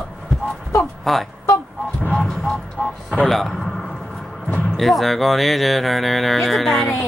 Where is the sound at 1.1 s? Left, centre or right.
Centre.